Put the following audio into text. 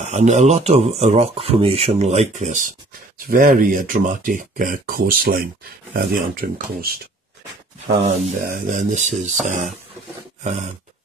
And a lot of rock formation like this. It's very dramatic coastline, the Antrim coast. And then this is